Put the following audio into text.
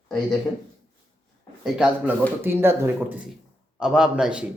এই দেখেন, এই কাজগুলো গত 3 রাত ধরে করতেছি, অভাব নাই শীট।